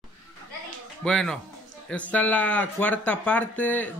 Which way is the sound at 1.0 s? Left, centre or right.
Centre.